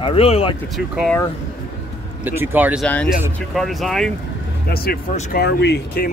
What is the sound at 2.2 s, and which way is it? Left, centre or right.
Speech, centre.